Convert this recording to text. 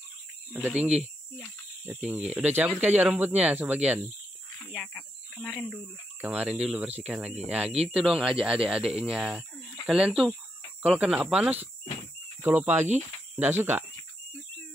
Udah tinggi? Iya. Udah tinggi. Udah cabut aja rumputnya sebagian? Iya, Kak. Kemarin dulu. Kemarin dulu bersihkan lagi. Ya gitu dong aja adik-adiknya. Kalian tuh kalau kena panas, kalau pagi nggak suka?